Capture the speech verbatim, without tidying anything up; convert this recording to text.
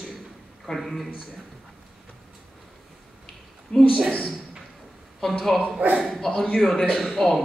Kan ingen se. Moses, han tar, han gjør det som.